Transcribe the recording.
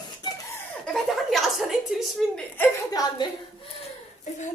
ابعدي عني عشان انت مش مني، ابعدي عني، ابعدي.